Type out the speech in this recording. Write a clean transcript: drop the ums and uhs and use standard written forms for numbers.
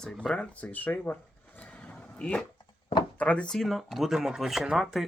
Цей бренд, цей шейвер. І традиційно будемо починати.